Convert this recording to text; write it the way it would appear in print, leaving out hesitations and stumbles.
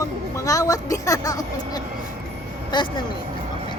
Mangawat diha. Tapos nang. Okay.